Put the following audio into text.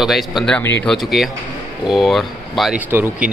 तो guys 15 minute हो चुकी है और बारिश तो रुकी नहीं।